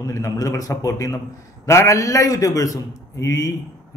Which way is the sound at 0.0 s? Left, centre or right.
Left.